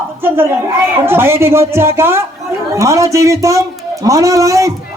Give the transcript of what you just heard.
బయటికి వచ్చాక మన జీవితం, మన లైఫ్.